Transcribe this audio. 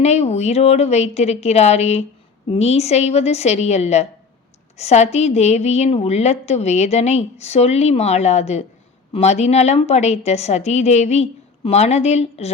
என்னை உயிரோடு வைத்திருக்கிறாரே, நீ செய்வது சரியல்ல. சதி தேவியின் உள்ளத்து வேதனை சொல்லி மாளாது. மதிநலம் படைத்த சதிதேவி மனதில்.